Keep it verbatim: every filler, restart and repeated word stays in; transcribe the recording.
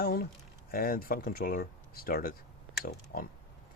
Down, and fan controller started, so on.